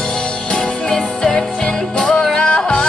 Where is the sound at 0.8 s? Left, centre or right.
Left.